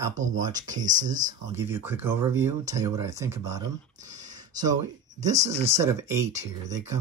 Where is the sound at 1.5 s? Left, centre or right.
Centre.